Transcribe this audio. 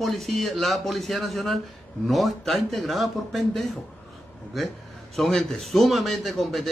La Policía Nacional no está integrada por pendejos, ¿okay? Son gente sumamente competente.